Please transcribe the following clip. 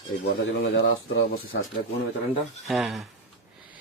এই বর্দা চ্যানেলে যারা আসছে তারা অবশ্যই সাবস্ক্রাইব করে নেবে চ্যানেলটা। হ্যাঁ।